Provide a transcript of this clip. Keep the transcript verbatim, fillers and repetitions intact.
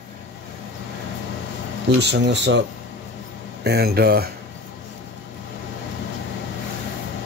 Loosen this up and uh,